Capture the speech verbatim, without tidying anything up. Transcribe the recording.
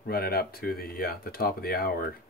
run it up to the, uh, the top of the hour.